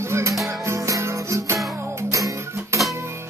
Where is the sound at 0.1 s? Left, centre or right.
Right.